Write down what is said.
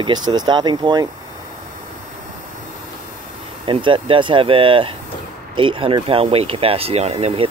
It gets to the stopping point, and that does have a 800-pound weight capacity on it. And then we hit